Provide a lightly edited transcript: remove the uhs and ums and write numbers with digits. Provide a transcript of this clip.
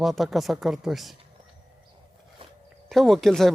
आता कसा करतोयस. ठेव वकील साहेब.